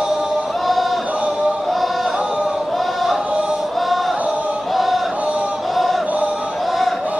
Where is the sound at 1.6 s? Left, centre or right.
Centre.